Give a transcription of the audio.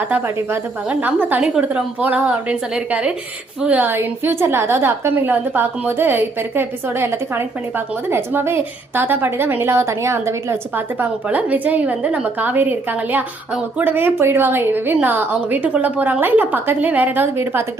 தாத்தா பாட்டி பார்த்துப்பாங்க, நம்ம தனி கொடுத்துறோம் போலாம் அப்படின்னு சொல்லியிருக்காரு. இன் ஃபியூச்சர்ல, அதாவது அப்கமிங்ல வந்து பார்க்கும்போது இப்போ இருக்க எபிசோடு எல்லாத்தையும் கனெக்ட் பண்ணி பார்க்கும்போது நிஜமாவே தாத்தா பாட்டி தான் வெண்ணிலாவை தனியாக அந்த வீட்டில் வச்சு பார்த்துப்பாங்க போல. விஜய் வந்து நம்ம காவேரி இருக்காங்க இல்லையா, அவங்க கூடவே போயிடுவாங்க. மேபி நான் அவங்க வீட்டுக்குள்ள போறாங்களா இல்லை பக்கத்துலேயே வேற ஏதாவது வீடு பார்த்துக்கிட்டு.